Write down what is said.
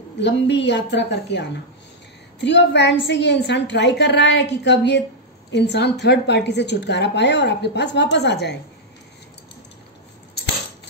लंबी यात्रा करके आना। Three of wand से ये इंसान ट्राई कर रहा है कि कब ये इंसान थर्ड पार्टी से छुटकारा पाए और आपके पास वापस आ जाए।